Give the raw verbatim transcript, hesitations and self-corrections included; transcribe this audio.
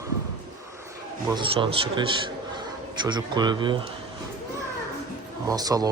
Burası şu an çıkış. Çocuk kulübü. Masal.